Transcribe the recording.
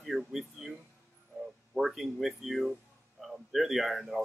Here with you, working with you, they're the iron that